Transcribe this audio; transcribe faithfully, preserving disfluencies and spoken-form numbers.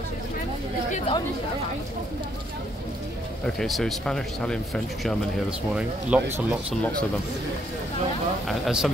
Okay, so Spanish, Italian, French, German here this morning. Lots and lots and lots of them. And, and some.